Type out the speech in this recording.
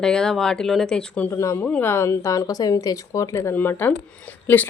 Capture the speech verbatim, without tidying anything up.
కదా, వాటిలోనే తెచ్చుకుంటున్నాము. ఇంకా దానికోసం ఏం తెచ్చుకోవట్లేదు అనమాట. లిస్ట్.